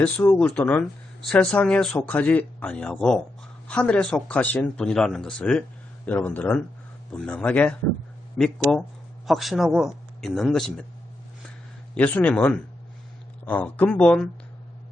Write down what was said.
예수 그리스도는 세상에 속하지 아니하고 하늘에 속하신 분이라는 것을 여러분들은 분명하게 믿고 확신하고 있는 것입니다. 예수님은 근본